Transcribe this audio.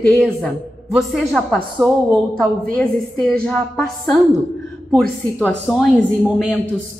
Certeza, você já passou ou talvez esteja passando por situações e momentos.